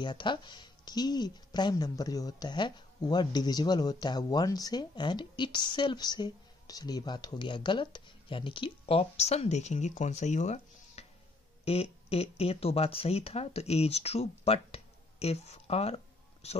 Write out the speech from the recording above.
था कि prime number जो होता है वह डिविजिबल होता है 1 से एंड इटसेल्फ से। तो चलिए बात हो गया गलत, यानी कि ऑप्शन देखेंगे कौन सही होगा। ए ए ए तो बात सही था, तो A is true but F R।